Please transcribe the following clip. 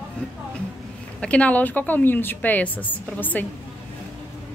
Aqui na loja, qual que é o mínimo de peças pra você?